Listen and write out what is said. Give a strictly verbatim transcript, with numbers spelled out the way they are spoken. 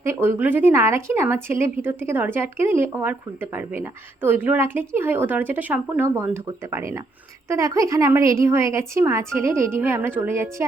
তাই ওইগুলো যদি না রাখি না, আমার ছেলে ভিতর থেকে দরজা আটকে দিলে ও আর খুলতে পারবে না। তো ওইগুলো রাখলে কি হয়, ও দরজাটা সম্পূর্ণ বন্ধ করতে পারে না। তো দেখো এখানে আমরা রেডি হয়ে গেছি, মা ছেলে রেডি হয়ে আমরা চলে যাচ্ছি।